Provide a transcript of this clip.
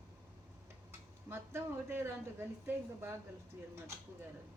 మొత్తం ఒకటే దాంట్లో కలిస్తే ఇంకా బాగా కలుస్తాయి అన్నమాట ఉప్పు కారాలు.